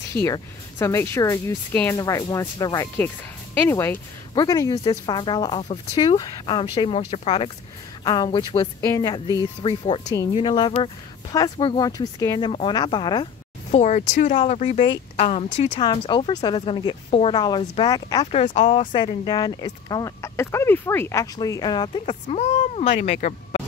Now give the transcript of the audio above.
Here. So make sure you scan the right ones to the right kicks. Anyway, we're going to use this $5 off of two Shea Moisture products, which was in the 314 Unilever. Plus, we're going to scan them on Ibotta for $2 rebate two times over. So that's going to get $4 back. After it's all said and done, it's going to be free. Actually, I think a small moneymaker.